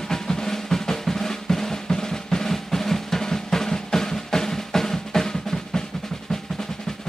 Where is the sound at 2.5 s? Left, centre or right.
Centre.